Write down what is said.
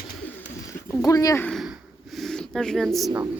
Ogólnie też więc no.